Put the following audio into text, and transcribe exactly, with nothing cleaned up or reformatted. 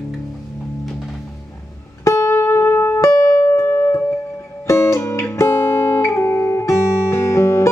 (no speech)